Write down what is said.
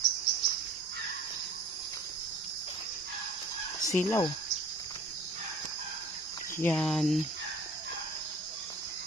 Silaw. Yan.